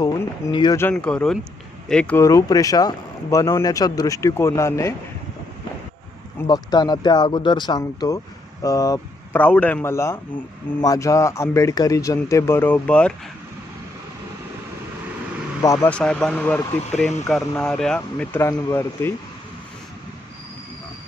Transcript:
होऊन नियोजन करून एक रूपरेषा बनवण्याच्या दृष्टिकोनाने बघताना त्या अगोदर सांगतो, प्राऊड आहे मला माझ्या आंबेडकरी जनतेबरोबर, बाबासाहेबांवरती प्रेम करणाऱ्या मित्रांवरती.